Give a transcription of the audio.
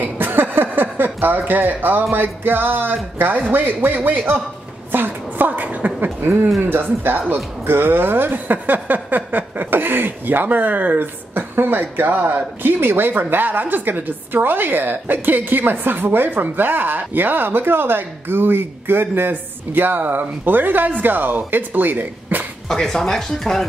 Okay, oh my God. Guys, wait, wait, wait. Oh, fuck, fuck. Doesn't that look good? Yummers. Oh my God. Keep me away from that. I'm just gonna destroy it. I can't keep myself away from that. Yum, look at all that gooey goodness. Yum. Well, there you guys go. It's bleeding. Okay, so I'm actually kind of